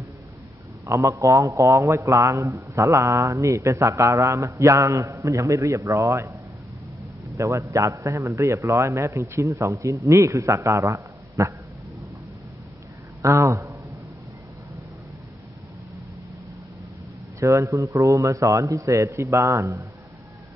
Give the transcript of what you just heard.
เอามากองไว้กลางศาลานี่เป็นสักการะไหมยังมันยังไม่เรียบร้อย แต่ว่าจัดให้มันเรียบร้อยแม้เพียงชิ้นสองชิ้นนี่คือสักการะนะ อ้าว เชิญคุณครูมาสอนพิเศษที่บ้าน